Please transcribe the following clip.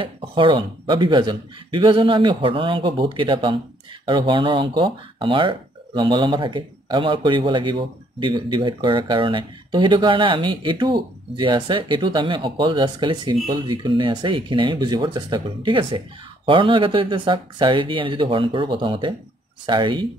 হৰণ বা বিভাজন। বিভাজনৰ আমি হৰণৰ অংক বহুত কেইটা পাম আৰু হৰণৰ অংক আমাৰ লম্বা লম্বা থাকে আৰু আমাৰ কৰিব লাগিব ডিভাইড কৰাৰ কাৰণে। তো সেইটো কাৰণে আমি এইটো যে আছে, এইটোত আমি অকল জাষ্ট খালি চিম্পল যিখিনি আছে, এইখিনি আমি বুজিবৰ চেষ্টা কৰিম, ঠিক আছে? হৰণৰ ক্ষেত্ৰত এতিয়া চাওক, 4 দি আমি যদি হৰণ কৰোঁ, প্ৰথমতে 4।